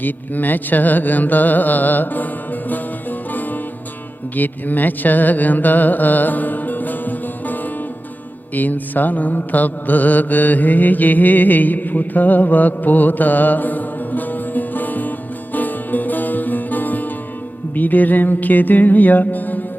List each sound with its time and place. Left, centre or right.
0.0 s carnatic music: left
4.4 s music: left
8.5 s mantra: left
15.5 s music: left